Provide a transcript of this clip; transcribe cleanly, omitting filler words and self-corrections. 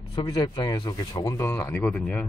소비자 입장에서 그게 적은 돈은 아니거든요.